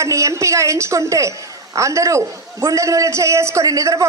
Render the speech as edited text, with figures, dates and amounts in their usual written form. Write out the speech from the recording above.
ఎంపీగా ఎంచుకుంటే అందరూ గుండె మీద చేసుకొని నిద్రపో.